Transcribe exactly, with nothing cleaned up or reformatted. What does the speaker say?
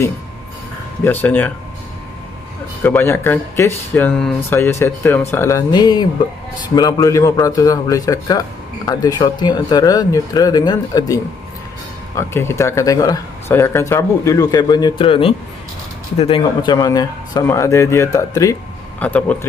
Biasanya kebanyakan kes yang saya settle masalah ni, sembilan puluh lima peratus lah boleh cakap ada shorting antara neutral dengan earthing. Okey, kita akan tengoklah. Saya akan cabut dulu kabel neutral ni. Kita tengok macam mana, sama ada dia tak trip ataupun trip.